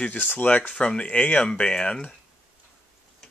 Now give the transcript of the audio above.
You to select from the AM band.